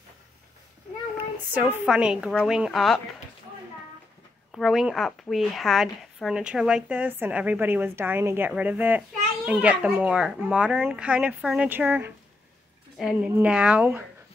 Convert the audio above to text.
It's so funny, growing up, we had furniture like this and everybody was dying to get rid of it and get the more modern kind of furniture. And now